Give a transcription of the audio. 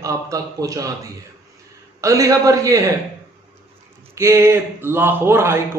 आप तक पहुंचा दी है। अगली खबर ये है कि लाहौर हाई।